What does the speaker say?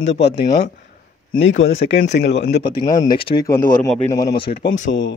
வந்து பார்த்தீங்கன்னா நீக்கு வந்து செகண்ட் சிங்கிள் வந்து பார்த்தீங்கன்னா நெக்ஸ்ட் வீக் வந்து வரும் அப்படின்னு மாதிரி நம்ம சொல்லியிருப்போம். ஸோ.